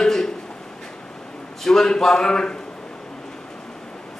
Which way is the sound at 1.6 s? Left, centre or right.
Centre.